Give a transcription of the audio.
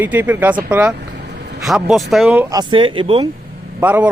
এই টাইপের গাছ আপনারা হাফ বস্তায়ও আছে এবং 12 12।